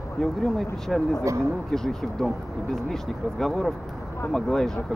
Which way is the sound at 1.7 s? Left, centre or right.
Centre.